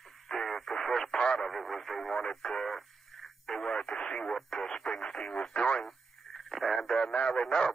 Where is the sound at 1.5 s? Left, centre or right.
Centre; by 5.9 s left.